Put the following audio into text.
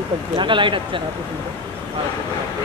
यहाँ का लाइट अच्छा है।